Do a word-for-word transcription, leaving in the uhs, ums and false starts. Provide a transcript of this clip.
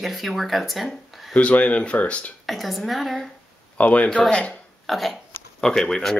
Get a few workouts in. Who's weighing in first? It doesn't matter. I'll weigh in first. Go ahead. Okay. Okay, wait, I'm